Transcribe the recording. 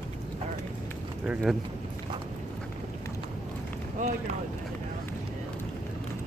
Sorry. You're good. Well, I can always edit out shit.